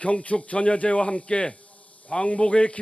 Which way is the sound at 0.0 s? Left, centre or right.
Left.